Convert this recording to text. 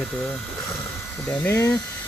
그 다음에.